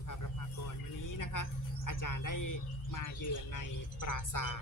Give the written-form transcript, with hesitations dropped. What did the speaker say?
ภาประภากรวันนี้นะคะ อาจารย์ได้มาเยือนในปราสาท